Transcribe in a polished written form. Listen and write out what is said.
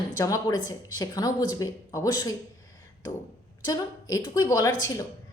জমা পড়েছে, সেখানেও বুঝবে অবশ্যই। তো চলুন, এটুকুই বলার ছিল।